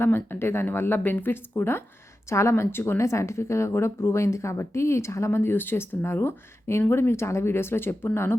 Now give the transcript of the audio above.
అంటే దానివల్ల బెనిఫిట్స్ కూడా చాలా మంచిగా ఉన్నాయి. సైంటిఫిక్గా కూడా ప్రూవ్ అయింది కాబట్టి చాలామంది యూస్ చేస్తున్నారు. నేను కూడా మీకు చాలా వీడియోస్లో చెప్పున్నాను.